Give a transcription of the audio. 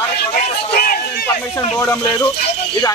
Information పోవడం లేదు. ఇది.